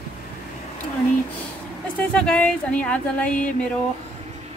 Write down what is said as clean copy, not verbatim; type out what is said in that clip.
अनि यस्तै छ गाइज। अनि आजलाई मेरो।